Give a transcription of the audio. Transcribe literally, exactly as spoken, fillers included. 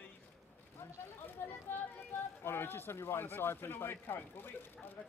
Oliver, look up, look up. Oliver, just on your right hand side, please, mate.